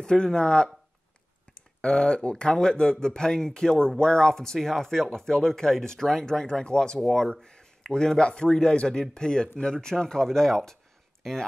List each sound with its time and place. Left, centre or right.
0.0 s speech: left
6.4 s speech: centre